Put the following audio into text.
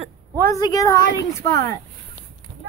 What's a good hiding spot?